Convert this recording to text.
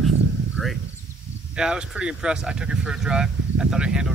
Great. Yeah, I was pretty impressed. I took it for a drive. I thought it handled